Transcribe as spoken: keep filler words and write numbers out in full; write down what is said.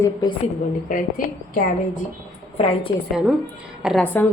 చెప్పేసి ఇదిగోండి ఇక్కడైతే క్యాబేజీ ఫ్రై చేశాను, రసం.